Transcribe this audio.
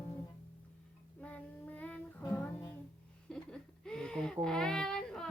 มันเหมือนคน ໂກງໆ. ມັນບໍ່